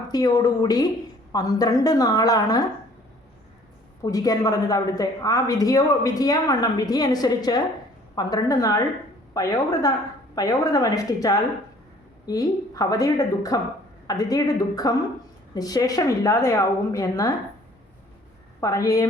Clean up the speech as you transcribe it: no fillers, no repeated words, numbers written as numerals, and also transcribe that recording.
ഭക്തിയോടുകൂടി 12 നാളാണ് പൂജിക്കാൻ പറഞ്ഞത്. അവിടുത്തെ ആ വിധിയാവണ്ണം വിധി അനുസരിച്ച് 12 നാൾ പയോവ്രതമനുഷ്ഠിച്ചാൽ ഈ ഭവതിയുടെ ദുഃഖം, അതിഥിയുടെ ദുഃഖം നിശേഷമില്ലാതെയാവും എന്ന് പറയുകയും.